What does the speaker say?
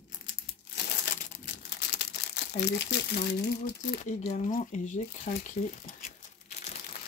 Elle était dans les nouveautés également et j'ai craqué.